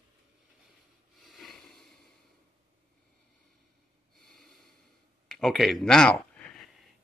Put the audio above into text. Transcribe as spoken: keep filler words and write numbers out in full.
Okay, now,